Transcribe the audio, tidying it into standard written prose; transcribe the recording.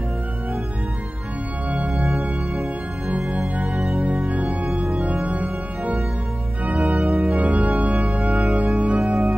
(no speech)